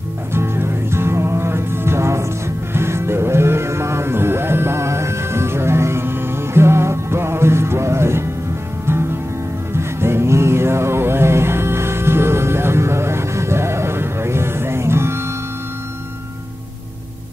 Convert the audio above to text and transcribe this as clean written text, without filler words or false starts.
After his heart stopped, they laid him on the wet bar and drank up all his blood. They need a way to remember everything.